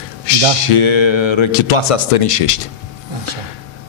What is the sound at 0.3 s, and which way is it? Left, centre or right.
Speech, left.